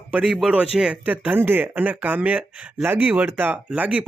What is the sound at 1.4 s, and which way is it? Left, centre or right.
Speech, right.